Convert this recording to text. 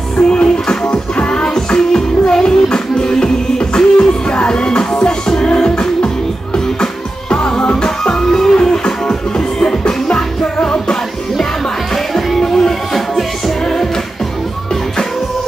See how she played with me. She's got an obsession all hung up on me. Used to be my girl, but now my enemy. It's addiction.